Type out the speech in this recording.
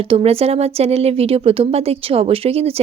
তোমরা যারা আমার চ্যানেলের ভিডিও প্রথমবার দেখছো, অবশ্যই কিন্তু।